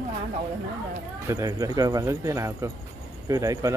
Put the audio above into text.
Từ từ để coi phản ứng thế nào cô. Cứ để coi nó.